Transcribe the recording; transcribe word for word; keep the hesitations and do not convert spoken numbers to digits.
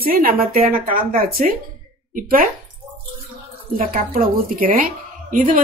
நம்ம தேனை கலந்தாச்சு. இப்போ இந்த கப்பில் ஊற்றிக்கிறேன். இது.